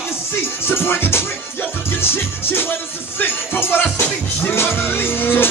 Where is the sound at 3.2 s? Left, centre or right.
Left.